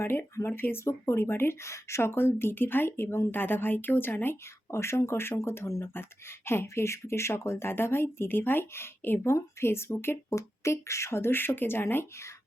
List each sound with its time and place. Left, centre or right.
0.0 s speech: left
2.0 s speech: left
4.7 s speech: left
5.8 s speech: left
10.2 s speech: left